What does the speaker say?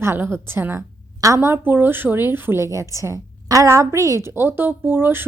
ভালো হচ্ছে না। আমার পুরো শরীর ফুলে গেছে। আর আবরিজ ও তো পুরো।